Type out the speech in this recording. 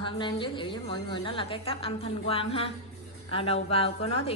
Hôm nay em giới thiệu với mọi người đó là cái cáp âm thanh quang ha. Đầu vào của nó thì.